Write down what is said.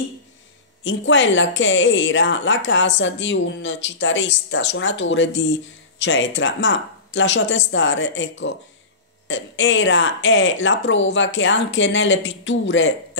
In quella che era la casa di un citarista, suonatore di cetra. Ma lasciate stare, ecco, è la prova che anche nelle pitture